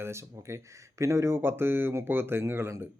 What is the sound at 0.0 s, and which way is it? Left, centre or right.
Speech, right.